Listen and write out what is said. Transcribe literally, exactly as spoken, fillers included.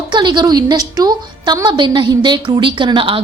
ಒಕ್ಕಲಿಗರು ಇನ್ನಷ್ಟು ತಮ್ಮ ಬೆನ್ನ ಹಿಂದೆ ಕ್ರೋಢೀಕರಣ.